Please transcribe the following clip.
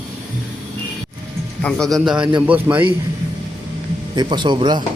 Ang kagandahan niyan, boss, may pasobra.